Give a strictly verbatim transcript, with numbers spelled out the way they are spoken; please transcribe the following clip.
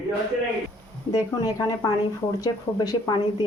দেখুন, এখানে পানি ফুটছে, খুব বেশি পানি দিয়ে।